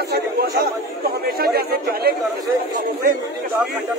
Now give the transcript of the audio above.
तो हमेशा जैसे पहले की तरफ से इस पूरी मीटिंग का खंडन।